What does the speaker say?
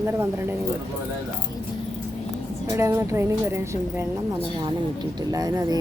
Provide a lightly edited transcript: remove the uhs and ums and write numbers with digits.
1:30 12-ന് എത്തും. ഇവിടെ ഞങ്ങൾ ട്രെയിനിൽ കയറിയ ശേഷം വെള്ളം നല്ല സാധനം കിട്ടിയിട്ടില്ല. അതിനതേ.